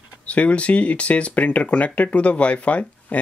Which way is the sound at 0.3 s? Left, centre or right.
Left.